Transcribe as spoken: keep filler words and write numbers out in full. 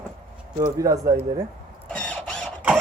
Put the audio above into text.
Yo, biraz daha ileri.